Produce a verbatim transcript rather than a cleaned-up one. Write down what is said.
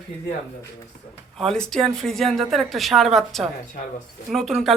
Friesian জাতের বাচ্চা। Holstein Friesian জাতের একটা ষাঁড় বাচ্চা। হ্যাঁ, ষাঁড় বাচ্চা। নতুন।